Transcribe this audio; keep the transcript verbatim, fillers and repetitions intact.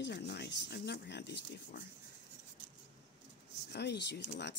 These are nice. I've never had these before. I always use lots.